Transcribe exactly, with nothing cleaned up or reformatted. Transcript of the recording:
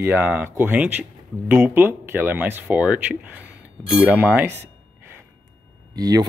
E a corrente dupla, que ela é mais forte, dura mais. E eu